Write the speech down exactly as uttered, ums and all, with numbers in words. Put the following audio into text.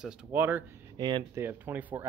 Access to water, and they have twenty-four